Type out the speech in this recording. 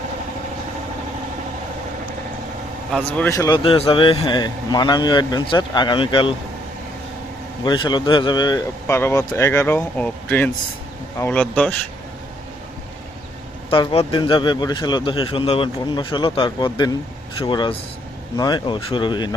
আজ বরিশাল উদ্দেশ্যে যাবে মানামি অ্যাডভেঞ্চার। আগামীকাল বরিশাল উদ্দেশ্যে যাবে পারাবত 11 ও প্রিন্স আওলাদ 10। তারপর দিন যাবে বরিশাল উদ্দেশ্যে সুন্দরবন 15-16। তারপর দিন শুভরাজ 9 ও সুরভি 9।